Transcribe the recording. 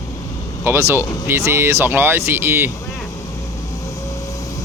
โคมัสุ PC 200 CE.